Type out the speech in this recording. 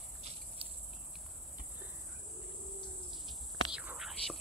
Hiç uğraşmıyorum.